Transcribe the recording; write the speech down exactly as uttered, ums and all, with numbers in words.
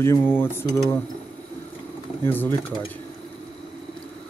Будем его отсюда извлекать.